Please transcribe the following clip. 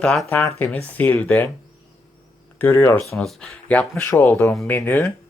Da tertemiz sildim. Görüyorsunuz. Yapmış olduğum menü.